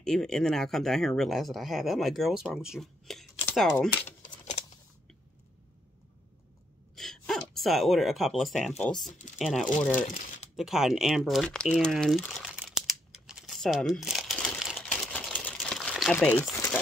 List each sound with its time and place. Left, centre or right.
0.0 s speech: centre
4.0 s a sound: left
7.0 s speech: centre
9.9 s speech: left
10.5 s crumpling: centre